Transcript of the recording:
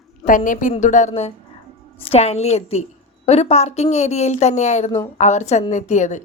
തന്നെ പിന്തുടർന്ന് സ്റ്റാൻലി എത്തി. ഒരു പാർക്കിംഗ് ഏരിയയിൽ തന്നെയായിരുന്നു അവർ ചെന്നെത്തിയത്.